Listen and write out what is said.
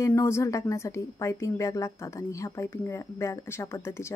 Nozzle टाकण्यासाठी piping bag लागतात आणि ह्या पायपिंग बॅग अशा पद्धतीच्या.